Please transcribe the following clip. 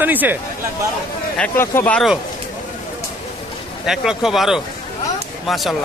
নিচে 1,12,000, 1,12,000, মাশাল্লাহ।